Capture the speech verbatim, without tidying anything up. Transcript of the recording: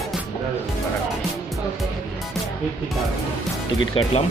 Ticket কাটলাম।